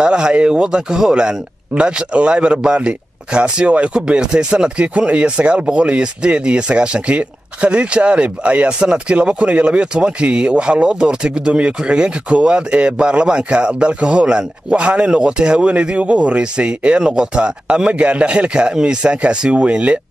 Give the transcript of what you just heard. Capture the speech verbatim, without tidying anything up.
Shaqaalaha ee waddanka Holland, Dutch Labour Party, kaasi oo ay ku biirtay sannadkii kun iyo sagaal boqol iyo siddeed iyo sagaashankii. Khadiija Arib ayaa sannadkii laba kun iyo labayo tobankii waxaa loo doortay guddoomiye ku-xigeenka koowaad ee baarlamaanka dalka Holland, waxaanay noqotay haweenaydii ugu horraysay ee noqota ama gaadha xilka miisaankaasi weynle.